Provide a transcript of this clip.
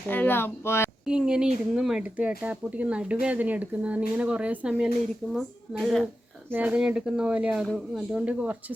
ഇങ്ങനെ ഇരുന്ന് മടുത്ത് കേട്ടാ. അപ്പൂട്ടിക്ക് നടുവേദന എടുക്കുന്നതാണ്. ഇങ്ങനെ കുറേ സമയമെല്ലാം ഇരിക്കുമ്പോൾ നടു വേദന എടുക്കുന്ന പോലെ. അതുകൊണ്ട് കുറച്ച്.